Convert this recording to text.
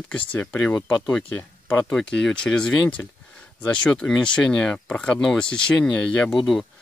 Жидкости при вот протоке ее через вентиль, за счет уменьшения проходного сечения я буду